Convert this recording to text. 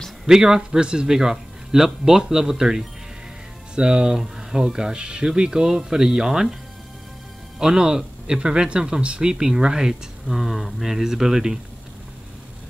Vigoroth versus Vigoroth. Both level 30. So, oh gosh, should we go for the yawn? Oh no, it prevents him from sleeping, right? Oh man, his ability.